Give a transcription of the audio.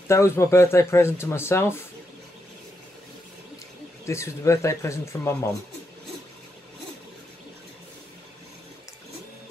That was my birthday present to myself. This was the birthday present from my mum.